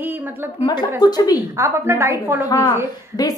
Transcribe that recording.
मतलब कुछ भी आप अपना डाइट फॉलो कीजिए।